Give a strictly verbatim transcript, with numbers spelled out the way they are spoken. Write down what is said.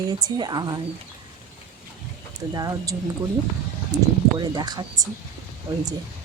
গেছে। আর তো দাঁড়াও, জুম করি, জুম করে দেখাচ্ছি। ওই যে।